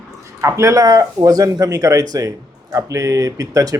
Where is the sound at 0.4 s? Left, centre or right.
Right.